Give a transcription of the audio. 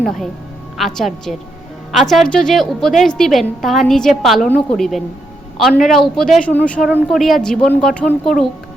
নহে, আচার্যের। আচার্য যে উপদেশ দিবেন তাহা নিজে পালনও করিবেন। অন্যেরা উপদেশ অনুসরণ করিয়া জীবন গঠন করুক।